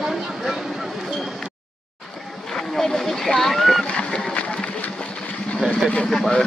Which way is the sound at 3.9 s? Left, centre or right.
Left.